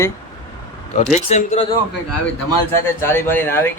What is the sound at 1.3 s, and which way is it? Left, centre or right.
Speech, left.